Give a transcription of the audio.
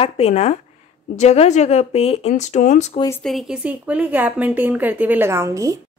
पे ना जगह जगह पे इन स्टोन्स को इस तरीके से equally gap maintain करते हुए लगाऊंगी।